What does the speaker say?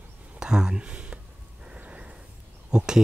ฐาน โอเค